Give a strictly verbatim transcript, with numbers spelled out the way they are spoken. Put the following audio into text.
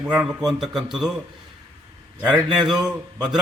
ಮಾಡಬೇಕು ಅಂತಕ್ಕಂಥದ್ದು. ಎರಡನೇದು ಭದ್ರಾ.